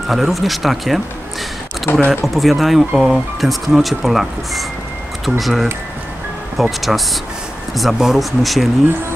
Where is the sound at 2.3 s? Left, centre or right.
Centre.